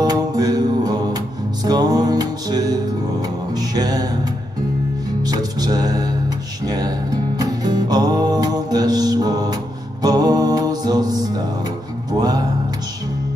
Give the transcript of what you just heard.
Było, skończyło się przedwcześnie, odeszło, pozostał płacz.